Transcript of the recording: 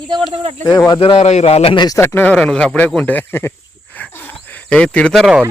ఏ వద్దురా, ఈ రాళ్ళని వేసి తట్టినవరా నువ్వు సప్పుడేకుంటే. ఏ తిడతారా వాళ్ళు.